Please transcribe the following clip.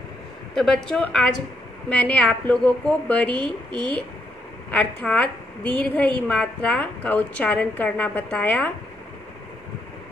तो बच्चों, आज मैंने आप लोगों को बड़ी ई अर्थात दीर्घ ई मात्रा का उच्चारण करना बताया।